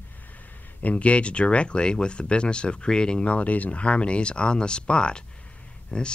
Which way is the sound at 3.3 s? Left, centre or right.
Left.